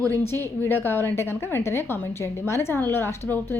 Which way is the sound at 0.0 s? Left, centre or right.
Left.